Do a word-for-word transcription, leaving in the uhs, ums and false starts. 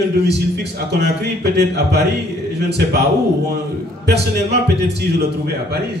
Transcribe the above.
Un domicile fixe à Conakry, peut-être à Paris, je ne sais pas où. Personnellement, peut-être si je le trouvais à Paris,